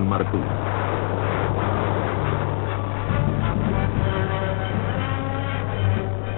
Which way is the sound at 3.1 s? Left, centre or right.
Right.